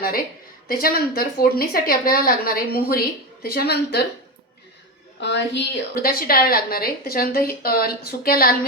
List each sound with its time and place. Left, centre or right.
0.7 s a woman's voice: left
5.2 s a woman's voice: left